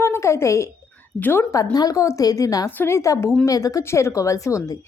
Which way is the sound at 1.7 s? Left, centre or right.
Left.